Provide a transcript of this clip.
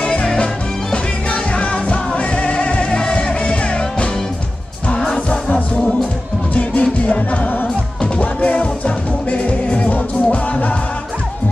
Asakasu, Tibibiana, Wade utakume, otuwala.